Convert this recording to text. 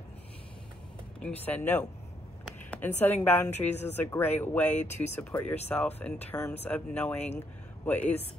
And you said no. And setting boundaries is a great way to support yourself in terms of knowing what is